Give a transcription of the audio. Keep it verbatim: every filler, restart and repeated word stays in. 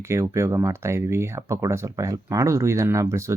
ಉಪಯೋಗ ಮಾಡ್ತಾ ಇದ್ವಿ. ಅಪ್ಪ ಕೂಡ ಸ್ವಲ್ಪ ಹೆಲ್ಪ್ ಮಾಡಿದ್ರು ಇದನ್ನು ಬಿಡಿಸೋದು.